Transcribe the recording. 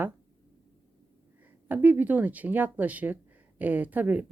Bir bidon için yaklaşık tabii.